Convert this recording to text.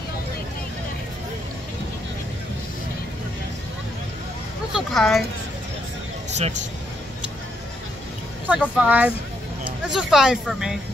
It's okay. 6. It's like a 5. It's a 5 for me.